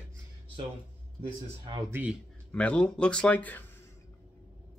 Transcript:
So this is how the medal looks like.